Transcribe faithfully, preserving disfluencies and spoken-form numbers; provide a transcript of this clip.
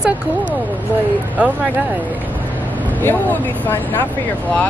So cool. Like, oh my god. You know what would be fun? Not for your vlog.